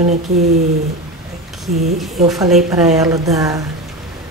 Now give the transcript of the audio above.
Que eu falei para ela da.